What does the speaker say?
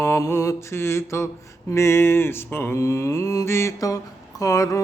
মম চিত নিস্পন্দিত কর।